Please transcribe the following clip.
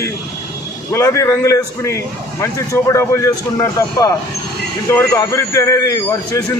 గులాబీ రంగులు వేసుకుని మంచి చూపడబ్బులు చేసుకుంటున్నారు తప్ప ఇంతవరకు అభివృద్ధి అనేది వారు చేసింది.